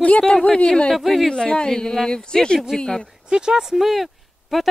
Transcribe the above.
Где-то вывела и привела, и привела. И все живые. Видите как? Сейчас мы.